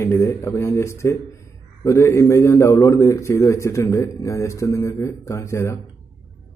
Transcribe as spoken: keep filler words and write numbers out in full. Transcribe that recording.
വേണ്ടത്. അപ്പോൾ ഞാൻ ജസ്റ്റ് ഒരു ഇമേജ് ഞാൻ ഡൗൺലോഡ് ചെയ്ത് വെച്ചിട്ടുണ്ട്. ഞാൻ ജസ്റ്റ് നിങ്ങൾക്ക് കാണിച്ചു തരാം.